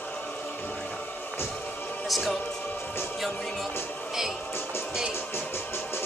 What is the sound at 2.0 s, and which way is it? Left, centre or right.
Speech, centre.